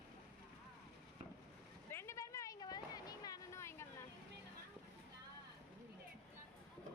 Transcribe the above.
ரெண்டு பேருமே வைங்க, வருங்க. நீங்களும் அண்ணனும் வைங்கண்ணா.